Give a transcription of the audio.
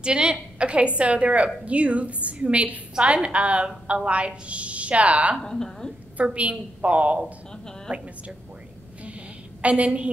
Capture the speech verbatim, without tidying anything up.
Didn't, okay, so there were youths who made fun of Elisha Mm-hmm. for being bald, Mm-hmm. like Mister Forty. Mm-hmm. And then he